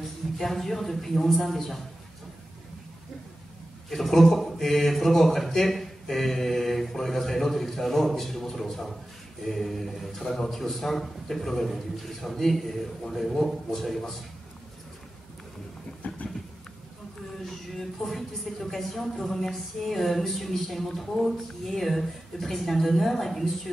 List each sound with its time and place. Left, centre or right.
0.0 s a man's voice: centre
3.9 s speech: centre
16.0 s a sound: left
17.5 s speech: centre